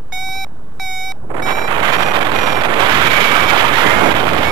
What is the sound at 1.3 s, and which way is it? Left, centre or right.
Vehicle, right.